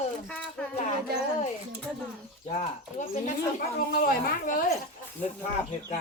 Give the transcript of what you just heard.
ข้าวค่ะ หลานเลย ย่า ว่าเป็นนัก ฟักทองอร่อยมากเลย นึกภาพเหตุการณ์